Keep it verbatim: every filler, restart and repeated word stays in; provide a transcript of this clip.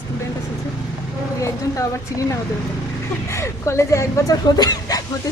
Student এসেছে দুই একজন, তাও আবার চিনি না ওদের। কলেজে এক বছর হতে হতে।